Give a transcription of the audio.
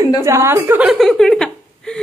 Charcoal.